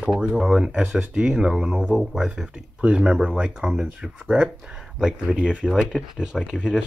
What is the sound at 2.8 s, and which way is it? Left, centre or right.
Speech, centre.